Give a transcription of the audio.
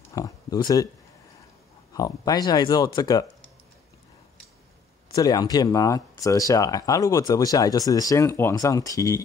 好，如此。好，掰下来之后，这两片把它折下来啊。如果折不下来，就是先往上提。